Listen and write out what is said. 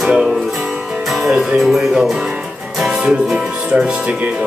Goes as they wiggle, Susie starts to giggle.